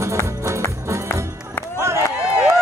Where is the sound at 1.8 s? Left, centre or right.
Right.